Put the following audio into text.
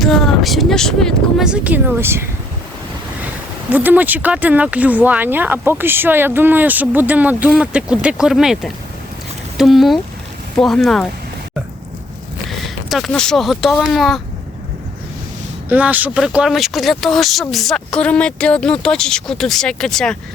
Так, сьогодні швидко ми закинулися. Будемо чекати на клювання, а поки що, я думаю, що будемо думати, куди кормити. Тому погнали. Так, ну що, готовимо нашу прикормочку для того, щоб закормити одну точечку. Тут всяка ця.